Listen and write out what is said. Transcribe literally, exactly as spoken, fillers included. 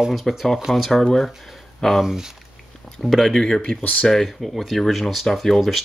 Problems with Topcon's hardware. Um, but I do hear people say with the original stuff, the older